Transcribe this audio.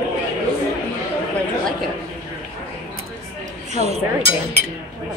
Glad you like it. How was Very good.